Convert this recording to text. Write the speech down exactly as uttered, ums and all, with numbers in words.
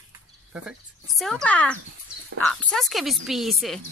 Perfekt. Super. Nå, så skal vi spise.